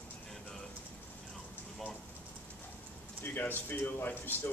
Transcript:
and move on. Do you guys feel like you still